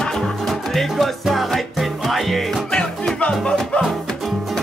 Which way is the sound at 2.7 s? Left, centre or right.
Centre.